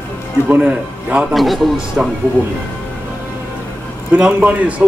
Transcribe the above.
이번에 야당 서울시장 후보입니다. 그 양반이.